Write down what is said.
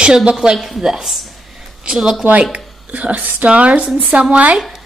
Should look like this. Should look like stars in some way.